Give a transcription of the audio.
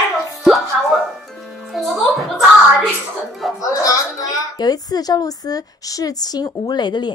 我都不知道这个。有一次，赵露思试亲吴磊的脸。